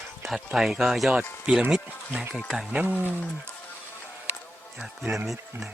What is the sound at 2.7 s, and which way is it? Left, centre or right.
Speech, centre.